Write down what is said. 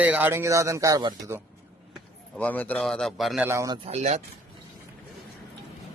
एक आडंगी दादन कार भरते तो. बाबा मित्र, आता बरण्या लावणं चालल्यात.